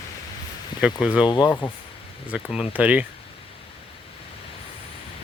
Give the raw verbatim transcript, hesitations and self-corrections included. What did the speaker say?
Дякую за увагу, за коментарі.